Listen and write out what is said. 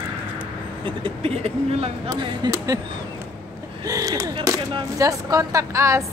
I-PM nyo lang kami. Karga namin. Just contact us.